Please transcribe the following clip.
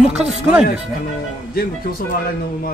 もう数少ないんですね。全部競走馬上がりの馬。